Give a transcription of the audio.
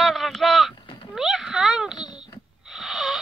Me hungry.